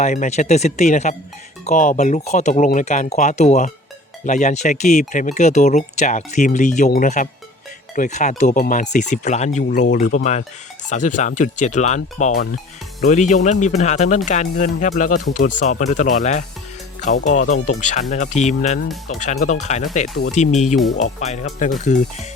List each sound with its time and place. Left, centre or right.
0.0 s speech: left